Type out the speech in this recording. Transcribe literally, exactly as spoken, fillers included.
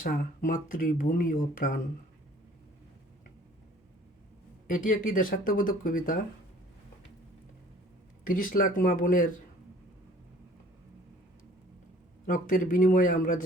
মাতৃভূমি ও প্রাণ। এটি একটি দেশাত্মবোধক কবিতা। তিরিশ লাখ মা বোনের রক্তের বিনিময়ে আমরা।